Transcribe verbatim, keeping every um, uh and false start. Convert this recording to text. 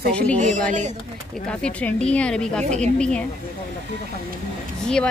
Specially ये वाले, ये काफ़ी ट्रेंडी हैं और अभी काफ़ी इन भी हैं। ये वाले।